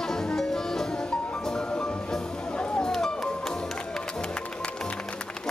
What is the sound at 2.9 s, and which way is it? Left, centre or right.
Music, centre.